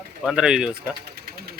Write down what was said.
15-20 दिवस का?